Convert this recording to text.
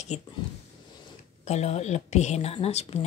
Sedikit. Kalau lebih enaknya sebenarnya.